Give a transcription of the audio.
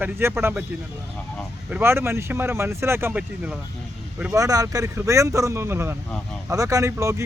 പരിചയപ്പെടാൻ പറ്റി എന്നുള്ളതാണ്. ഒരുപാട് മനുഷ്യന്മാരെ മനസ്സിലാക്കാൻ പറ്റി എന്നുള്ളതാണ്. ഒരുപാട് ആൾക്കാർ ഹൃദയം തുറന്നു എന്നുള്ളതാണ്. അതൊക്കെയാണ് ഈ ബ്ലോഗിംഗ്.